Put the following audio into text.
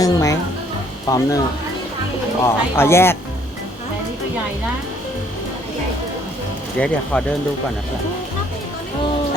นึ่งไหม พร้อมนึ่ง อ๋อแยก แต่นี่ก็ใหญ่นะ เดี๋ยวขอเดินดูก่อนนะครับ เออ